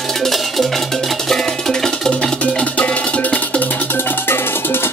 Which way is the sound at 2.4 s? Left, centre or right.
Left.